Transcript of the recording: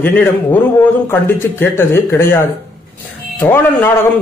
என்னிடம் ஒருபோதும் கண்டித்து கேட்டதே கிடையாது. தோழன் நாடகம்.